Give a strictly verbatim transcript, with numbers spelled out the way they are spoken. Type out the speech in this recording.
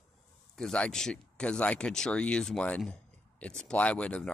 'Cause I, 'cause I could sure use one. It's plywood of